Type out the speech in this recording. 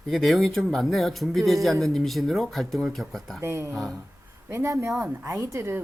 이게 내용이 좀 많네요. 준비되지 않는 임신으로 갈등을 겪었다. 네. 아. 왜냐하면 아이들은